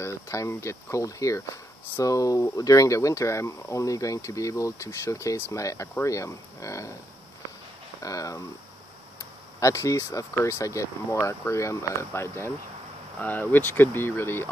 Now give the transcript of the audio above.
time get cold here. So during the winter, I'm only going to be able to showcase my aquarium. At least, of course, I get more aquarium by then, which could be really